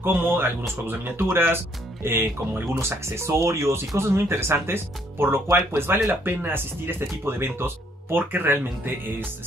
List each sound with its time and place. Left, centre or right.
0.0 s speech: right